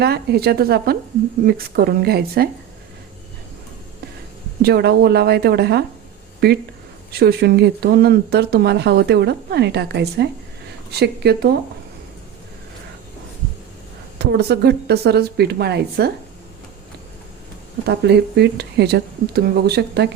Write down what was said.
ह्याच्यातच आपण मिक्स करून घ्यायचं आहे. जेवढा ओलावा आहे तेवढा हा पीठ शोषून घेतो. नंतर तुम्हाला हवं तेवढं पाणी टाकायचं आहे. शक्यतो थोडंसं घट्टसरच पीठ मळायचं. आता आपलं हे पीठ ह्याच्यात तुम्ही बघू शकता.